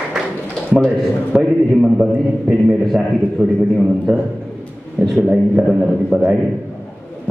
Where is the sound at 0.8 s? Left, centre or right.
Centre.